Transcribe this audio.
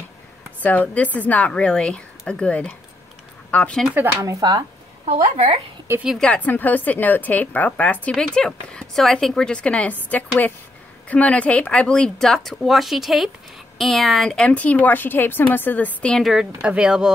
So this is not really a good option for the Amifa. However, if you've got some Post-it note tape, oh, that's too big too. So I think we're just gonna stick with kimono tape. I believe duct washi tape and MT washi tape, so most of the standard available.